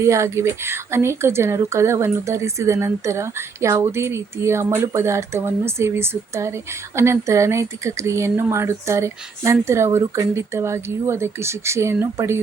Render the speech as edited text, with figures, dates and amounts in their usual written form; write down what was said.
ಆಗಿವೆ. ಅನೇಕ ಜನರು ಕದವನ್ನು ಧರಿಸಿದ ನಂತರ ಯಾವುದೇ ರೀತಿಯ ಅಮಲು ಪದಾರ್ಥವನ್ನು ಸೇವಿಸುತ್ತಾರೆ, ನಂತರ ಅನೈತಿಕ ಕ್ರಿಯೆಯನ್ನು ಮಾಡುತ್ತಾರೆ, ನಂತರ ಅವರು ಖಂಡಿತವಾಗಿಯೂ ಅದಕ್ಕೆ ಶಿಕ್ಷೆಯನ್ನು ಪಡೆಯುತ್ತಾರೆ.